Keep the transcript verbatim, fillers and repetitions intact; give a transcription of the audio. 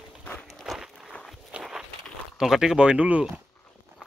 Tongkatnya kebawain dulu.